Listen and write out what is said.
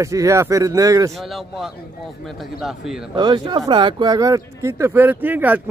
Prestigiar a Feira de Negras. E olha o movimento aqui da feira. Hoje tá fraco, agora quinta-feira tinha gato.